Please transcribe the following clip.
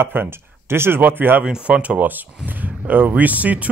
Happened. This is what we have in front of us. We see two.